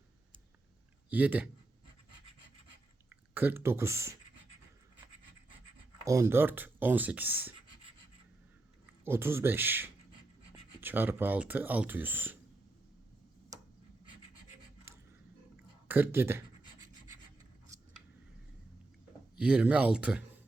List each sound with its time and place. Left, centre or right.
1.1 s speech: centre
3.3 s speech: centre
6.1 s speech: centre
9.0 s speech: centre
15.9 s speech: centre
17.7 s scissors: centre
19.4 s speech: centre